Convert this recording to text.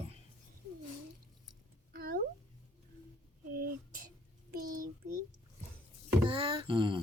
Out. It. Baby. Ba.